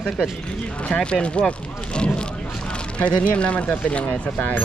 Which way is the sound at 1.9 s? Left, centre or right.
Left.